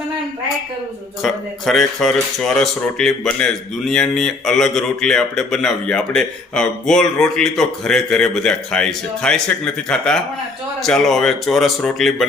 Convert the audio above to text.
Try કરું છું જો બને તો. ખરેખર ચોરસ રોટલી બને જ. દુનિયાની અલગ રોટલી આપણે બનાવીએ. આપણે ગોળ રોટલી તો ઘરે ઘરે બધા ખાય છે. ખાય છે કે નથી ખાતા? હમણાં ચોરસ. ચાલો, હવે ચોરસ રોટલી.